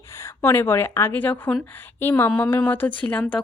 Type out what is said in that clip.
মনে পড়ে। আগে যখন এই মাম্মামের মতো ছিলাম তখন।